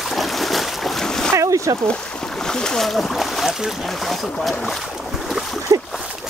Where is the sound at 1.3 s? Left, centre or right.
Right.